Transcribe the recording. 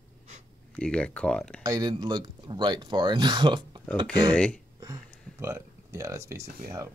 You got caught. I didn't look right far enough. Okay. But yeah, that's basically how it